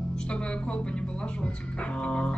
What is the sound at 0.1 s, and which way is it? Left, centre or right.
Speech, left.